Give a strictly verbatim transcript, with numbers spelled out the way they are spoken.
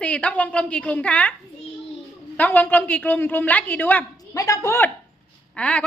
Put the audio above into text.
สี่ต้องวงกลมกี่กลุ่มคะ ต้องวงกลมกี่กลุ่ม กลุ่มละกี่ดวง ไม่ต้องพูด อ่า